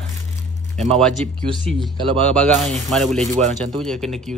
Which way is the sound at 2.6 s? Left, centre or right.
Centre.